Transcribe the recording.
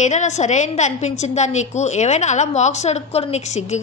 ఏదైనా సరైనది అనిపించిందా నీకు? ఏమైనా అలా మార్క్స్ అడుక్కోవడం నీకు సిగ్గు?